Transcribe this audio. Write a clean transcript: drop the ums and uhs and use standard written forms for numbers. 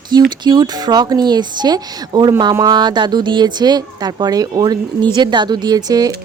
Cute cute frock নিয়ে এসছে। ওর মামা দাদু দিয়েছে, তারপরে ওর নিজের দাদু দিয়েছে।